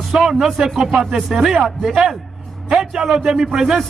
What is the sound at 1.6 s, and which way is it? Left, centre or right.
A man's voice, centre.